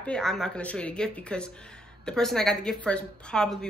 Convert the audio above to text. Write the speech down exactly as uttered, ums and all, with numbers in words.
It. I'm not gonna show you the gift because the person I got the gift for is probably